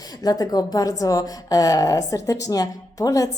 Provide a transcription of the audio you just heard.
Dlatego bardzo serdecznie polecam.